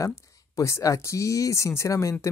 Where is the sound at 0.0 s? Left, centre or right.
Left.